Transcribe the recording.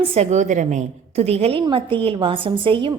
சகோதரமே, துதிகளின் மத்தியில் வாசம் செய்யும்.